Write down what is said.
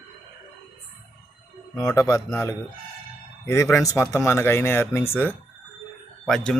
114. ఇది ఫ్రెండ్స్ మొత్తం మనకు అయిన ఎర్నింగ్స్. 18.